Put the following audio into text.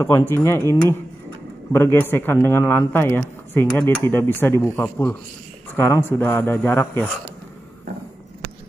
Kuncinya ini bergesekan dengan lantai ya, sehingga dia tidak bisa dibuka full. Sekarang sudah ada jarak ya.